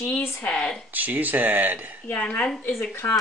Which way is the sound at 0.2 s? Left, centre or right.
Left.